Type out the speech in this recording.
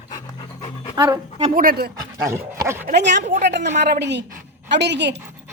മാറ്, ഞാൻ പൂട്ടിട്ട്. എടാ ഞാൻ പൂട്ടിട്ടെന്ന് മാറ്. അവിടെ ഇരി, അവിടെ ഇരിക്കേ.